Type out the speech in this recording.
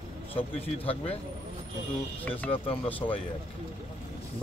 সব কিছুই থাকবে, কিন্তু শেষ রাতে আমরা সবাই এক।